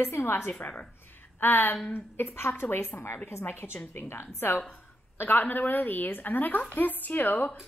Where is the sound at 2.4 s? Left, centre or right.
Left.